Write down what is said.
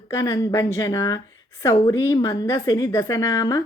భంజన saury మంద శని దశనామ.